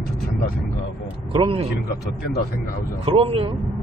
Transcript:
더 탄다 생각하고 그럼요. 기름값 더 뗀다 생각하고. 그럼요.